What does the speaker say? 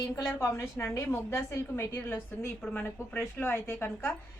Green colour combination అండి. ముగ్ధా silk material వస్తుంది. ఇప్పుడు మనకు ఫ్రెష్ లో అయితే కనుక.